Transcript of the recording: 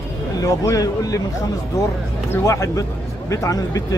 اللي ابويا يقول لي من 5 دور في واحد بيت عن البيت.